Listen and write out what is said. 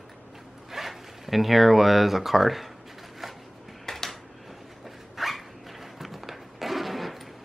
In here was a card.